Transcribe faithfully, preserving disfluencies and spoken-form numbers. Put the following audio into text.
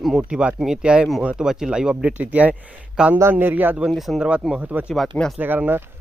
मोठी बातमी येते आहे, महत्त्वाची लाईव्ह अपडेट येते आहे. कांदा निर्यात बंदी संदर्भात महत्त्वाची बातमी असल्याकारणानं.